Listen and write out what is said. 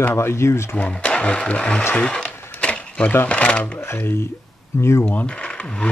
I have a used one of the M2, but I don't have a new one.